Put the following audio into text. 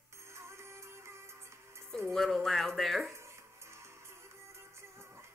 It's a little loud there.